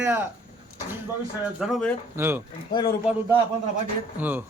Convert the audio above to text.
20-22 शेळ्या जनोब आहेत. हो. आणि पहिलं रुपाडू 10-15 पाठी आहेत. हो.